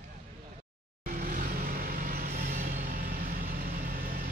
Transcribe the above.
(no speech)